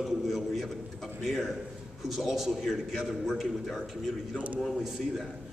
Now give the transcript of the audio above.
Will, where you have a mayor who's also here together working with our community. You don't normally see that.